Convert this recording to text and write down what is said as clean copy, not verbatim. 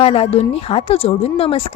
दोन्ही हात जोडून नमस्कार.